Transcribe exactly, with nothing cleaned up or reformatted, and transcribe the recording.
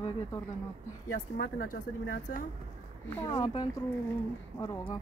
Veghetor de noapte. I-a schimbat în această dimineață? Da, pentru, mă rog, a